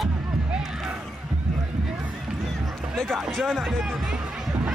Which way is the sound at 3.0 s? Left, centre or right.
Centre.